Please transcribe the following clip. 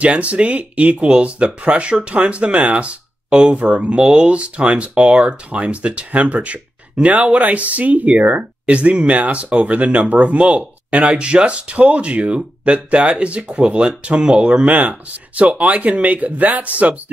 Density equals the pressure times the mass over moles times R times the temperature. Now what I see here is the mass over the number of moles. And I just told you that that is equivalent to molar mass. So I can make that substitution.